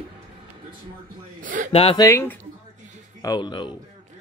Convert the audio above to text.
Nothing? Oh no.